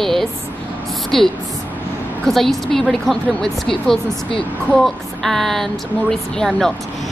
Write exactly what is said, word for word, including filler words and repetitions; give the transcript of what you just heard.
Is scoots, because I used to be really confident with scootfuls and scoot corks, and more recently I'm not.